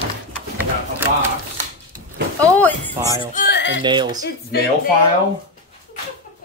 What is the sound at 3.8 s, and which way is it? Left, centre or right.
Speech, centre.